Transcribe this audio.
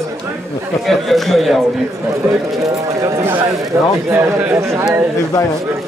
Ik heb jou niet aan jou niet. Even bijna.